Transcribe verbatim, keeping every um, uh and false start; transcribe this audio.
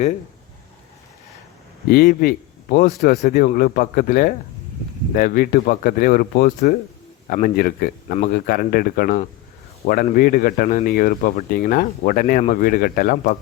EB post வசதி உங்களுக்கு பக்கத்தில், இந்த வீட்டு பக்கத்துலேயே ஒரு போஸ்ட்டு அமைஞ்சிருக்கு. நமக்கு கரண்ட் எடுக்கணும், உடனே வீடு கட்டணும் நீங்கள் விருப்பப்பட்டீங்கன்னா உடனே நம்ம வீடு கட்டலாம். பக்.